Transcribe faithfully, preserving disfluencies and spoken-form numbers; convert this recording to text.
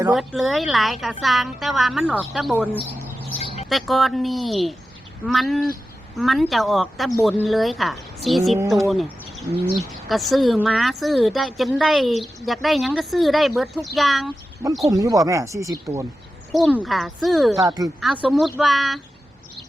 เบิดเลยหลายกะสร้าง แต่ว่ามันออกแต่บน แต่ก่อนนี่มันมันจะออกแต่บนเลยค่ะสี่สิบตัวเนี่ย อืม ก็ซื้อมาซื้อได้จนได้ อยากได้หยังก็ซื้อได้เบิดทุกอย่าง มันคุ้มอยู่บ่แม่สี่สิบตัวนี่ คุ้มค่ะ ซื้อ ถ้าถึก เอาสมมุติว่า